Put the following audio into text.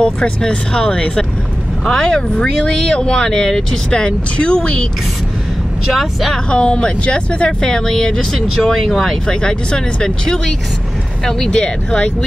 Christmas holidays. I really wanted to spend 2 weeks just at home, just with our family, and just enjoying life. Like, I just wanted to spend 2 weeks, and we did. Like,